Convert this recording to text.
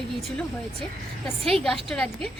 গিয়েছিল, হয়েছে। তা সেই গাছটার আজকে